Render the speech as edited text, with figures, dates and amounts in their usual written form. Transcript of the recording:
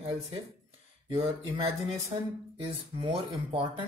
I'll say your imagination is more important.